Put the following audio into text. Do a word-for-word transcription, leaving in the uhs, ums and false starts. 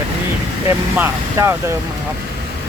นี่เอ็มมาเจ้าเดิมครับ